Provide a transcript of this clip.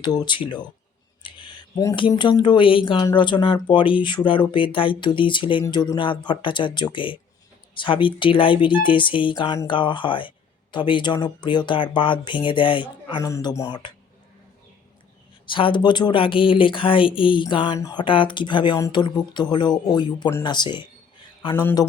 ছিল। বঙ্কিমচন্দ্র এই গান রচনার পরই সুরারোপের দায়িত্ব দিয়েছিলেন যদুনাথ ভট্টাচার্যকে। সাবিত্রী লাইব্রেরিতে সেই গান গাওয়া হয়, তবে জনপ্রিয়তার বাঁধ ভেঙে দেয় আনন্দমঠ। 7 বছর আগে লেখা এই গান হঠাৎ কীভাবে অন্তর্ভুক্ত হলো ওই উপন্যাসে? আনন্দ।